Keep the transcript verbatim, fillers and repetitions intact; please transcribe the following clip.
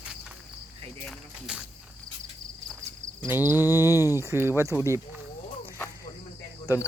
ไข่แดงไม่ต้องกิน นี่คือวัตถุดิบ ต้น